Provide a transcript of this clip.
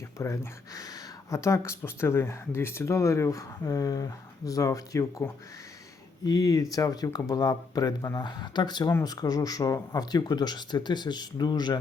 Передніх. А так, спустили 200 доларів за автівку. І ця автівка була придбана. Так, в цілому скажу, що автівку до 6 тисяч дуже.